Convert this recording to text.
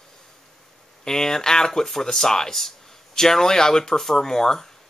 And adequate for the size. Generally, I would prefer more.